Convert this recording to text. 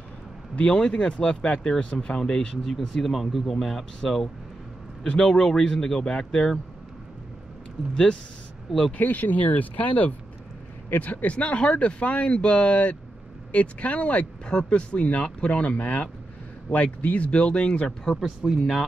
The only thing that's left back there is some foundations. You can see them on Google Maps, so there's no real reason to go back there. This location here is kind of, it's not hard to find, but it's kind of like purposely not put on a map. Like these buildings are purposely not